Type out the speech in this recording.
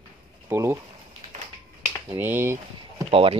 Ini powernya.